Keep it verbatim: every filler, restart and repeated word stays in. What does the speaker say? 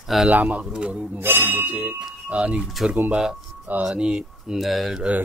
लामा गुरुहरू, नुगा रिम्पोछे अनि छोरगुम्बा अनि।